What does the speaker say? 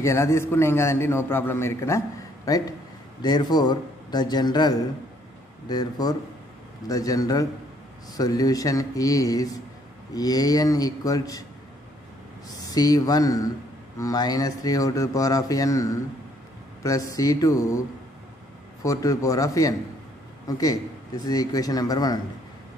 ఎలా తీసుకున్నా ఏం కాదండి, no problem మీరు ఇక్కడ, right. Therefore the general solution is an equals c1 minus 3 whole to the power of n plus c2 4 to the power of n. Okay, this is equation number 1 అండి.